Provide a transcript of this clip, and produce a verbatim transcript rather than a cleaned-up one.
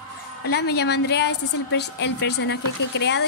Hola, me llamo Andrea, este es el, pers- el personaje que he creado.